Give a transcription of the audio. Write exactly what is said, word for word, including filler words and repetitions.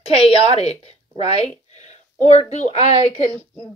Chaotic, right? Or do I can